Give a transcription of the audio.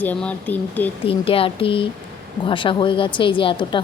যে আমার তিনটে আটি ঘষা হয়ে গেছে, এই যে এতটা।